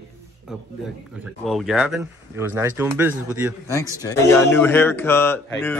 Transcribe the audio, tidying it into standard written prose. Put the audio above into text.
Oh, yeah, okay. Well, Gavin, it was nice doing business with you. Thanks, Jake. You got a new haircut, new